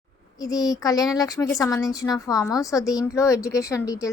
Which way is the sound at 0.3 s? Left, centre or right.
Centre.